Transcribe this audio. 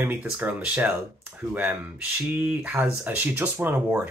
I meet this girl, Michelle, who she had just won an award.